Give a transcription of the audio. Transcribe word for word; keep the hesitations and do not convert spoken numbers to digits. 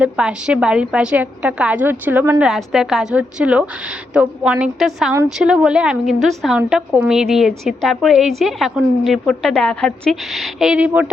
পাশে বাড়ির পাশে একটা কাজ হচ্ছিলো, মানে রাস্তায় কাজ হচ্ছিলো, তো অনেকটা সাউন্ড ছিল বলে আমি কিন্তু সাউন্ডটা কমিয়ে দিয়েছি। তারপর এই যে এখন রিপোর্টটা দেখাচ্ছি, এই রিপোর্টটা।